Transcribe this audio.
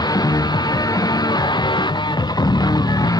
(no speech)